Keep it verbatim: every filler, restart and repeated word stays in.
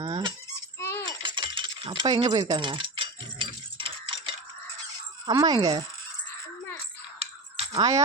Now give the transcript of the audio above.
அப்பா எங்கே போயிருக்காங்க? அம்மா எங்கே? ஆயா.